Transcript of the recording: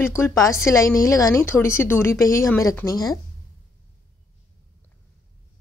बिल्कुल पास सिलाई नहीं लगानी, थोड़ी सी दूरी पे ही हमें रखनी है।